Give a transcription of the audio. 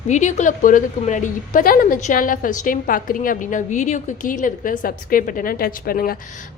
வீடியோக்குள்ளே போகிறதுக்கு முன்னாடி இப்போ தான் நம்ம சேனலை ஃபஸ்ட் டைம் பார்க்குறீங்க அப்படின்னா வீடியோக்கு கீழே இருக்கிற சப்ஸ்கிரைப் பட்டனை டச் பண்ணுங்கள்.